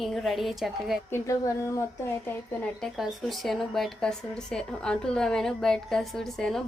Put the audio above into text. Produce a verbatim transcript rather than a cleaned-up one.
ఇంక రెడీ అయ్యి చక్కగా ఇంట్లో పనులు మొత్తం అయితే అయిపోయినట్టే. కసు ఊడ్చాను, బయట కసు ఊడిసాను, అంట్లు తోమాను, బయట కసు ఊడిసాను.